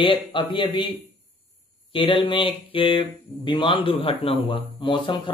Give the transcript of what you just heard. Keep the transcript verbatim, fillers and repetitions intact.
अभी अभी केरल में एक विमान दुर्घटना हुआ, मौसम खराब।